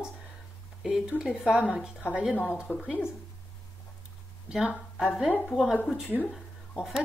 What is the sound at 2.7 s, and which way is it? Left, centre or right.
Speech, left.